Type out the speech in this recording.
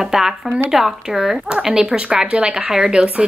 Back from the doctor, and they prescribed her like a higher dosage.